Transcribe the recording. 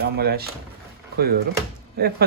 Ambalaj koyuyorum ve